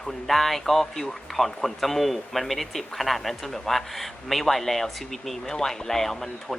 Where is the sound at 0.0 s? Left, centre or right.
Centre.